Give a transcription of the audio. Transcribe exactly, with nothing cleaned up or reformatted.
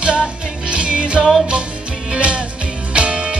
I think she's almost mean as me.